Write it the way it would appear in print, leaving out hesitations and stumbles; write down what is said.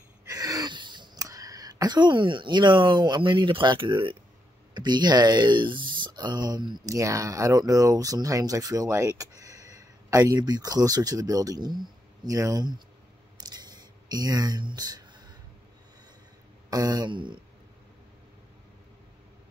I told him, you know, I'm gonna need a placard because, yeah, I don't know. Sometimes I feel like I need to be closer to the building, you know? And,